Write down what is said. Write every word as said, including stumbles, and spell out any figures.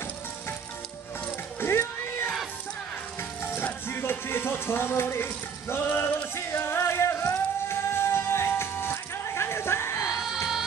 いやいやさ、勝ち時とともにのろし上げる。高らかに歌え。